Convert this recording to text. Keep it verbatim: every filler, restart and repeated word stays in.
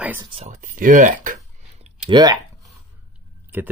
Why is it so thick? Yeah. Get